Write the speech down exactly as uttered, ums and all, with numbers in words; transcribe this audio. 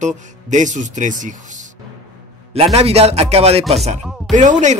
De sus tres hijos. La Navidad acaba de pasar, pero aún hay